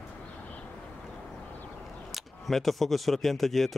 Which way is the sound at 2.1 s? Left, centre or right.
Centre.